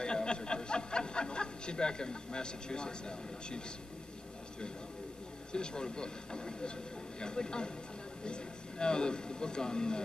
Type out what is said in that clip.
Yeah, I was her person. She's back in Massachusetts now, but she's doing well. She just wrote a book. Yeah. About business? No, the book on.